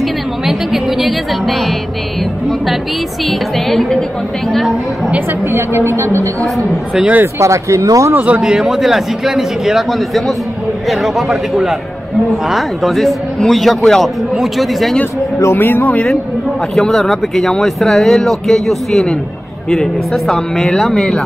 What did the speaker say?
Que en el momento en que tú llegues de montar bici, de élite que contenga esa actividad que a ti tanto te gusta. Señores, ¿sí? Para que no nos olvidemos de la cicla ni siquiera cuando estemos en ropa particular. Ah, entonces, mucho cuidado. Muchos diseños, lo mismo, miren. Aquí vamos a dar una pequeña muestra de lo que ellos tienen. Mire, esta está mela, mela.